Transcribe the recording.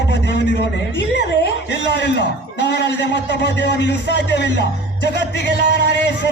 ಒಬ್ಬ ದೇವನಿರೋನೆ? ಇಲ್ಲವೇ? ಇಲ್ಲ ಇಲ್ಲ, ನಾನಲ್ಲದೆ ಮತ್ತೊಬ್ಬ ದೇವನಿರು ಸಾಧ್ಯವಿಲ್ಲ. ಜಗತ್ತಿಗೆಲ್ಲ ನಾನೇ.